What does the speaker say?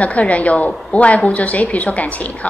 的客人有不外乎就是，比如说感情好。